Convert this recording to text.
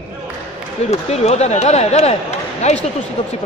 V klidu, jo, Dané, Dané, Dané. Na jistotu si to připrav.